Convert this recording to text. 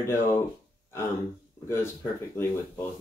Sourdough goes perfectly with both.